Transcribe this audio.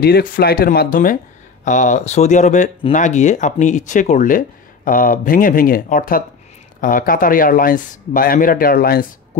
direct ফ্লাইটের মাধ্যমে Saudi আরবে না গিয়ে আপনি ইচ্ছে করলে ভেঙে ভেঙে, অর্থাৎ কাতার এয়ারলাইন্স বা এমিরাট এয়ারলাইন্স,